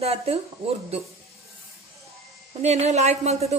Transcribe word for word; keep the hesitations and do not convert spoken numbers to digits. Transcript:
ದಾತ್ ಉರ್ದು. ಒಂದೇನು ಲಾಯ್ಕ್ ಮಲ್ತದ.